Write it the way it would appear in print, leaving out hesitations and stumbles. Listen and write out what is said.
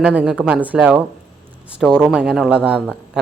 നിങ്ങൾക്ക് മനസ്സിലാവും store room എങ്ങനെയുള്ളതാണെന്ന്.